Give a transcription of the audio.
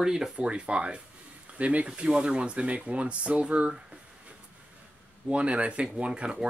to 45. They make a few other ones. They make one silver one and I think one kind of